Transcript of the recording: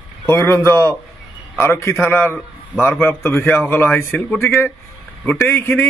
ফকিৰগঞ্জ আৰক্ষী থানাৰ ভাৰপ্ৰাপ্ত বিষয়াসকলো আহিছিল। গতিকে গোটেইখিনি।